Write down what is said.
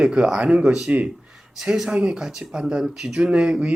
그 아는 것이 세상의 가치 판단 기준에 의해.